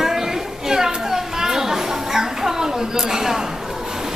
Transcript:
숙주랑 트름만 양파만 건져내면.